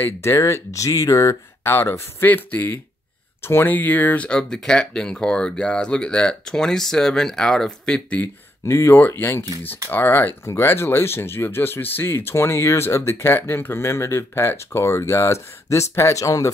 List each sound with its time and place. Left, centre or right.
0.0 s speech: left
1.6 s speech: left
4.3 s speech: centre
8.6 s speech: left
8.9 s speech: left